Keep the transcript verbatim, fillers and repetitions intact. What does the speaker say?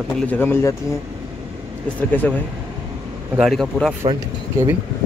रखने के लिए जगह मिल जाती है इस तरीके से भाई। गाड़ी का पूरा फ्रंट केबिन।